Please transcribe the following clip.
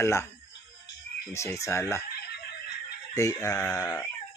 Kung siya sala. Day.